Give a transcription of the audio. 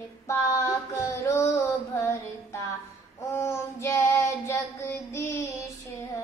कृपा करो भरता। ओम जय जगदीश।